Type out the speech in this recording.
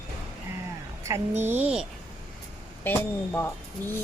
คันนี้ เป็นเบาะ